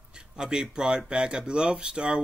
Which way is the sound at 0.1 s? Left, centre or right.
Centre.